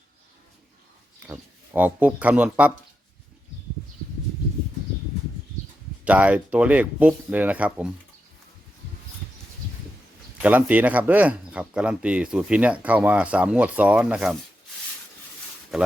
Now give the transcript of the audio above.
ครับออกปุ๊บคำนวณปั๊บ จ่ายตัวเลขปุ๊บเลยนะครับผม การันตีนะครับเด้อครับการันตีสูตรพี่เนี้ยเข้ามา3งวดซ้อนนะครับ